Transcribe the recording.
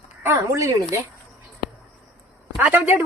ആ മുള്ളിൽ വീണില്ലേ? ആ ചവിട്ടി.